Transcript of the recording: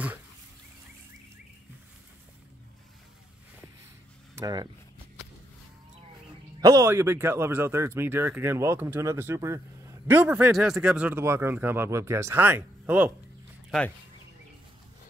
All right. Hello, all you big cat lovers out there. It's me, Derek, again. Welcome to another super duper fantastic episode of the Walk Around the Compound webcast. Hi. Hello. Hi.